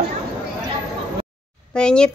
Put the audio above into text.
Nyei.